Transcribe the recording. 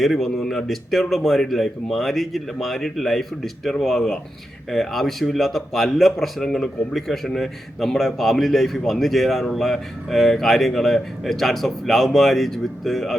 കയറി വന്നു പറഞ്ഞാൽ disturbed married life, married life disturb ആകുക, ആവശ്യമില്ലാത്ത പല പ്രശ്നങ്ങളും കോംപ്ലിക്കേഷന് നമ്മുടെ ഫാമിലി ലൈഫിൽ വന്നു ചേരാനുള്ള കാര്യങ്ങൾ, chance of love marriage with.